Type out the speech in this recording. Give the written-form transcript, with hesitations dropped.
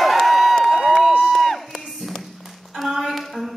Appreciate this. And I am